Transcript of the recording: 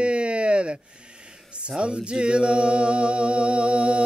Салжило.